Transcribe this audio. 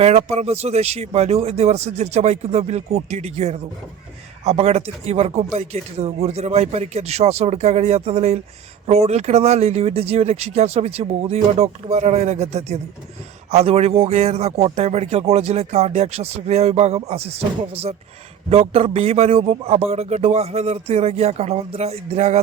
വേഴപ്പറമ്പ് സ്വദേശി മനു എന്നിവർ സഞ്ചരിച്ച ബൈക്കും തമ്മിൽ കൂട്ടിയിടിക്കുകയായിരുന്നു. അപകടത്തിൽ ഇവർക്കും പരിക്കേറ്റിരുന്നു. ഗുരുതരമായി പരിക്കേറ്റ് ശ്വാസമെടുക്കാൻ കഴിയാത്ത നിലയിൽ റോഡിൽ കിടന്ന ലിലുവിന്റെ ജീവൻ രക്ഷിക്കാൻ ശ്രമിച്ച് മൂന്ന് യുവ ഡോക്ടർമാരാണ് രംഗത്തെത്തിയത്. അതുവഴി പോകുകയായിരുന്ന കോട്ടയം മെഡിക്കൽ കോളേജിലെ കാർഡിയാക് ശസ്ത്രക്രിയാ വിഭാഗം assistant professor doctor B മനൂപും അപകടം കണ്ട് വാഹനം നിർത്തിയിറങ്ങിയ കടവന്ത്ര ഇന്ദിരാഗാന്ധി.